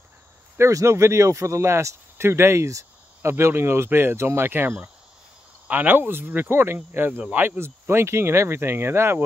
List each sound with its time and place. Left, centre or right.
0.6 s speech: right